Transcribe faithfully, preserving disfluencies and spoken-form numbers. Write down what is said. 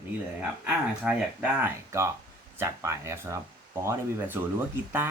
นี้เลยนะครับ อ่าใครอยากได้ก็จัดไปนะครับสำหรับ Boss เอ็ม บี แปดสิบ หรือว่ากีตาร์